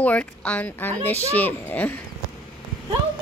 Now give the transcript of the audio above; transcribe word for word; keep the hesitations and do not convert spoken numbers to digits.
Worked on on this shit. Help.